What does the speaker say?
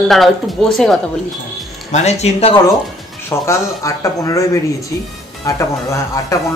দাঁড়াও একটু বসে কথা বলি। মানে চিন্তা করো, সকাল 8:15 বেরিয়েছি, 8:15, হ্যাঁ 8:15।